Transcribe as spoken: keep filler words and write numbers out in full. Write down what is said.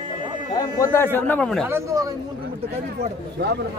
Time கொத்தா என்ன பண்ண முடியும்? கலந்து வகை மூன்று முட்டு கறி போடு.